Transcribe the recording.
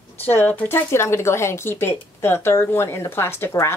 To protect it, I'm going to go ahead and keep it, the third one, in the plastic wrap.